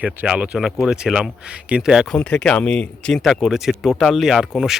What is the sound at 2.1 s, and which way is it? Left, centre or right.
Speech, centre.